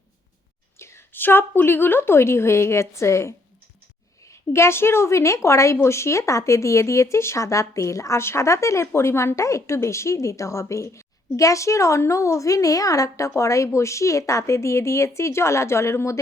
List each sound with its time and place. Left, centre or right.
0.8 s a woman's voice: left